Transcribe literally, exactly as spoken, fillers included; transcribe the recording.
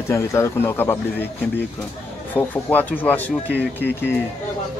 Ret la, kounye a ou kapab leve, kenbe ekran. Fòk, fòk ou a toujou asire ke, ke, ke.